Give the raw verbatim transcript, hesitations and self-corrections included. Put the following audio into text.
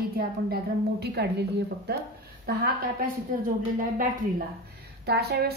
इथे आपण डायग्राम मोठी काढलेली आहे फक्त. तर हा कॅपॅसिटर जोडलेला आहे बॅटरीला. तर अशा वेळेस.